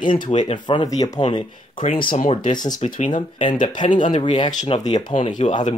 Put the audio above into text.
into it in front of the opponent, creating some more distance between them. And depending on the reaction of the opponent, he will either